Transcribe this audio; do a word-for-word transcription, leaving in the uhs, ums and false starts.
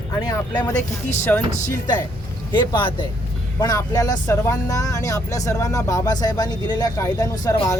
आणि आपल्यामध्ये किती सहनशीलता आहे हे पाहत आहे. पण आपल्याला सर्वांना आणि आपल्या सर्वांना बाबासाहेबांनी दिलेल्या कायद्यानुसार वागायचं.